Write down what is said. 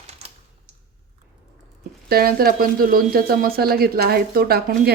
त्यानंतर आपण जो लोणच्याचा मसाला घेतला आहे तो टाकून घ्या.